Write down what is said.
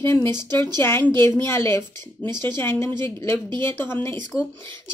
Mister Chang gave me a lift, Mister Chang ने मुझे lift दी है, तो हमने इसको।